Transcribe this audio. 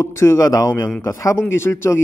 리포트가 나오면, 그러니까 4분기 실적이